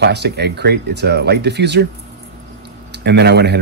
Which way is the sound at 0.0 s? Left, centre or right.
Right.